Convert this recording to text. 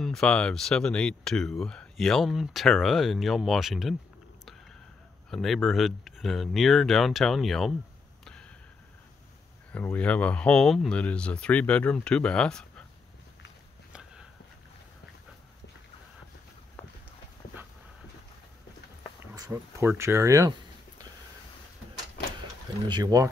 15782 Yelm Terra in Yelm, Washington, a neighborhood near downtown Yelm. And we have a home that is a 3-bedroom, 2-bath. Front porch area. And as you walk